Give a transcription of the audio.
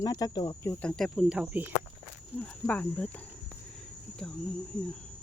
มาจักดอกอยู่ตั้งแต่พุ่นเท่าพี้ บานเบิด อีกดอกหนึ่งพี่น้อง